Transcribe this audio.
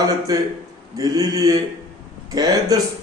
കാലത്ത് ഗലീലിയെ കേദസ്